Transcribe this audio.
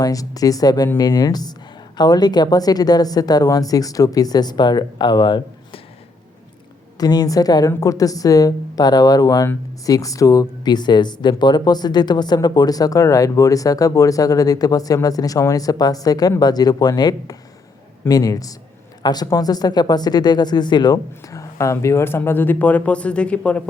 0.37 minutes. Hourly capacity দাঁড়াচ্ছে তার 162 pieces per hour. তিনি ইনসাইড আয়রন করতেছে per hour 162 pieces. দেন পরের প্রসেস দেখতে পাচ্ছি আমরা body sucker, right body sucker. Body সাকারে দেখতে পাচ্ছি আমরা তিনি সময় নিচ্ছে 5 সেকেন্ড বা 0.8 মিনিটস। 850 তার ক্যাপাসিটি দেখা গেছিল। ভিউয়ার্স, আমরা যদি পরের প্রসেস দেখি, পরের।